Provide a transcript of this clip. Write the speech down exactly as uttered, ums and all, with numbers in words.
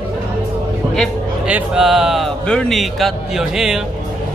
If if uh, Bernie cut your hair,